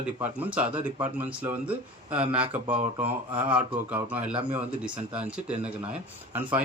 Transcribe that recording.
Departments. Other டிபார்ட்மெண்ட்ஸில் வந்து makeup ஆகட்டும், art work ஆகட்டும், எல்லாமே வந்து டிசெண்டாக இருந்துச்சு. 10க்கு 9. அண்ட்